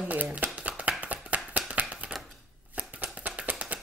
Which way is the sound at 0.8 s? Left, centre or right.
Right.